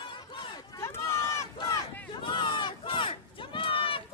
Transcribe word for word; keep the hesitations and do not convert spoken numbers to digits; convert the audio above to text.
Jamar Clark! Jamar Clark! Jamar.